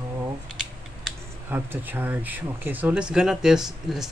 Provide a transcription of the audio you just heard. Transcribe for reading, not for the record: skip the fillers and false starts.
Have to charge. Okay, so let's gonna test. Let's